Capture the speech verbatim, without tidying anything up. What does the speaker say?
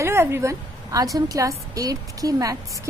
Hello everyone, आज हम class eighth की मैथ्स के।